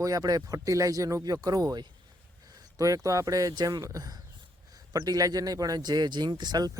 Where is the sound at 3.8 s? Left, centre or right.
Right.